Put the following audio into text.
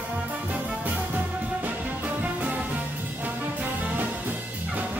(no speech)